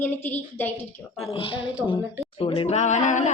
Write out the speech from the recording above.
ഇങ്ങനെ ഇത്തിരി ഇതായിട്ടിരിക്കും. അപ്പൊ അതുകൊണ്ടാണ് തുറന്നിട്ട്. School leader ആവാനാണല്ലോ.